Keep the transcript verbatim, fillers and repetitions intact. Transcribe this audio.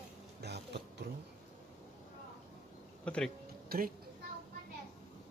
Dapet bro. Patrick. Trik.